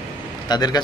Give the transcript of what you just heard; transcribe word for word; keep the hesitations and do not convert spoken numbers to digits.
তাদের কাছে।